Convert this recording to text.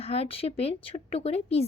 Heart শেপের ছোট্ট করে পিস।